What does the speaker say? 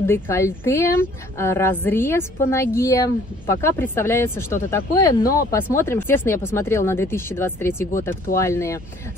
Декольте, разрез по ноге. Пока представляется что-то такое, но посмотрим. Естественно, я посмотрела на 2023 год актуальные.